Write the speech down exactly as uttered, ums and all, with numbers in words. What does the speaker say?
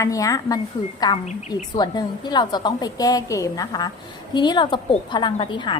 อันเนี้ยมันคือกรรมอีกส่วนหนึ่งที่เราจะต้องไปแก้เกมนะคะ ทีนี้เราจะปลุกพลังปาฏิหาริย์